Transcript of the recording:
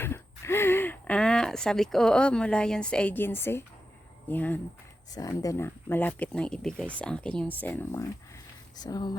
Ah, sabi ko, oo, mula yan sa agency. Yan. So, ando na. Malapit nang ibigay sa akin yung CENOMAR. So,